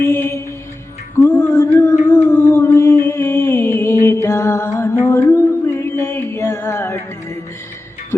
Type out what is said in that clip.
குருவே, நான் ஒரு விளையாட்டு.